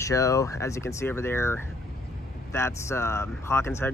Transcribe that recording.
Show, as you can see over there, that's Hawkins.